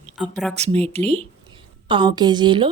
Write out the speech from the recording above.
Approximately పావు కేజీలో.